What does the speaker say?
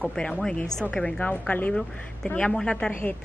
Cooperamos en eso, que vengan a buscar libros. Teníamos la tarjeta.